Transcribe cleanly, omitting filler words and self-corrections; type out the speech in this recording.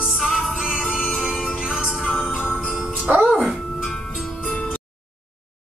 Oh!